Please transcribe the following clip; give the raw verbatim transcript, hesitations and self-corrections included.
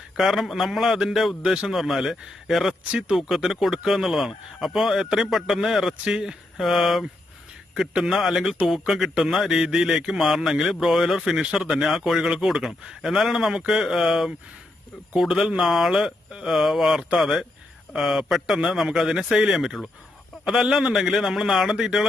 കാരണം നമ്മൾ അതിന്റെ ഉദ്ദേശം എന്ന് പറഞ്ഞാൽ ഇറച്ചി തൂക്കത്തിന് കൊടുക്കുക എന്നുള്ളതാണ്. അപ്പോൾ എത്രയും പെട്ടെന്ന് ഇറച്ചി ആ, കിട്ടുന്ന അല്ലെങ്കിൽ തൂക്കം കിട്ടുന്ന രീതിയിലേക്ക് മാറണമെങ്കിൽ ബ്രോയിലർ ഫിനിഷർ തന്നെ ആ കോഴികൾക്ക് കൊടുക്കണം. എന്നാലാണ് നമുക്ക് ആ, കൂടുതൽ നാള് ആ, വളർത്താതെ ആ, പെട്ടെന്ന് നമുക്കതിനെ സെയിൽ ചെയ്യാൻ പറ്റുള്ളൂ. അതല്ലാന്നുണ്ടെങ്കിൽ നമ്മൾ നാടൻ തീറ്റകൾ.